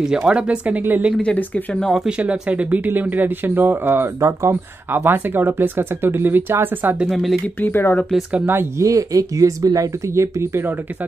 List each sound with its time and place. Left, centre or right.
0.1 s speech: centre
1.2 s speech: centre
2.0 s speech: centre; by 4.1 s right
4.2 s speech: right
4.9 s speech: right
7.1 s speech: centre
7.6 s speech: left
8.5 s speech: right
8.8 s speech: right